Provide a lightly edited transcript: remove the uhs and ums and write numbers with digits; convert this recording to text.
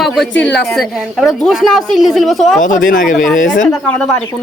চিল্লাচ্ছে, এবারে দোষ নাও চিল্লি চিল্লি। কতদিন আগে বের হয়েছেন? আমাদের বাড়ি কোন।